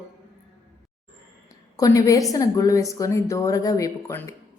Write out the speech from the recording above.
కొన్ని వేరుశనగ గుళ్ళు వేసుకొని దోరగా వేపుకోండి.